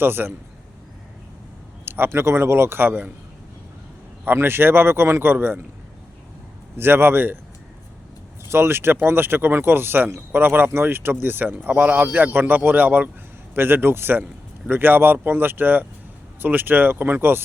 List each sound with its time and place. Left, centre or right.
0.0 s speech: right
1.8 s a man's voice: right
4.3 s speech: right
6.7 s speech: right
8.4 s speech: right